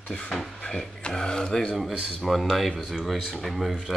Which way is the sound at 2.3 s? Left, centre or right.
Centre.